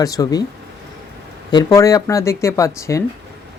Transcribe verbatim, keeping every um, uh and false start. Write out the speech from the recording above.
ছবি। এরপরে আপনারা দেখতে পাচ্ছেন।